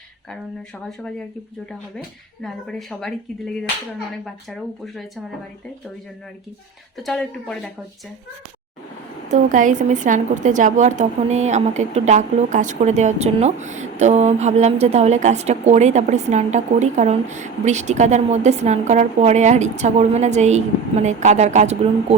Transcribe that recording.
কারণ সকাল সকালই আর কি পুজোটা হবে, নাহলে পরে সবারই খিদে লেগে যাচ্ছে, কারণ অনেক বাচ্চারাও উপোস রয়েছে আমাদের বাড়িতে, তো ওই জন্য আর কি। তো চলো একটু পরে দেখা হচ্ছে। তো গাইস, আমি স্নান করতে যাব আর তখনই আমাকে একটু ডাকলো কাজ করে দেওয়ার জন্য। তো ভাবলাম যে তাহলে কাজটা করেই তারপরে স্নানটা করি, কারণ বৃষ্টি কাদার মধ্যে স্নান করার পরে আর ইচ্ছা করবে না যে এই মানে কাদার কাজগুলো।